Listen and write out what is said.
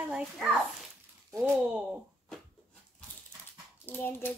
I like this. Oh. And then